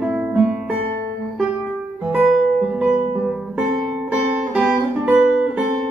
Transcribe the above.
(no speech)